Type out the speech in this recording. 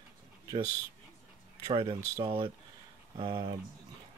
Just try to install it.